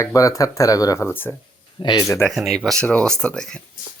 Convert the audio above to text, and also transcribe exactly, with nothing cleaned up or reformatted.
একবারে থ্যারথেরা করে ফেলছে। এই যে দেখেন এই পাশের অবস্থা দেখেন।